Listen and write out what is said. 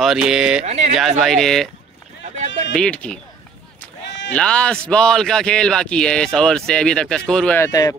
और ये जाज भाई ने बीट की। लास्ट बॉल का खेल बाकी है इस ओवर से। अभी तक का स्कोर हुआ रहता है।